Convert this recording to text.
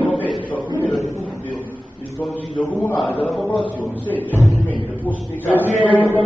Aperto a tutela di tutto il Consiglio Comunale della popolazione, se gentilmente può spiegare.